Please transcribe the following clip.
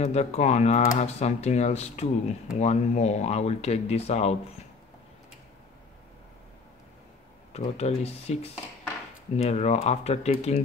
At the corner I have something else too, one more. I will take this out. Totally 6 in a row. After taking